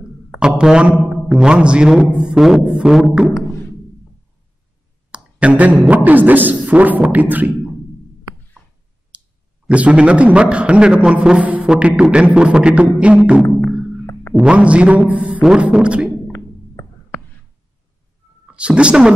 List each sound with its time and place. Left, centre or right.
0.4 s a man's voice: centre
2.4 s a sound: centre
2.9 s a man's voice: centre
5.1 s speech: centre
9.1 s clicking: centre
9.7 s a man's voice: centre
16.3 s a sound: left
18.5 s speech: centre